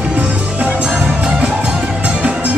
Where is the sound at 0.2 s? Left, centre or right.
Right.